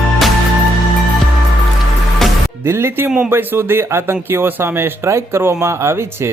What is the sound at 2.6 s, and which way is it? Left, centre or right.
A man's voice, right.